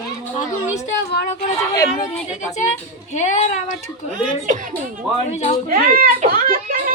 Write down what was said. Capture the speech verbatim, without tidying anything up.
কাকু মিষ্টি বড় করেছে বলে আরো ঘেঁটে গেছে, ফের আবার ঠিক করে। One, two, three.